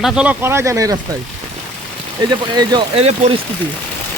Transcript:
হাঁটাচলা করা যায় না এই রাস্তায়। এই যে পরিস্থিতি।